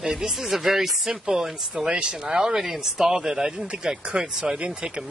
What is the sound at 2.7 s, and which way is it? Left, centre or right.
A man's voice, centre.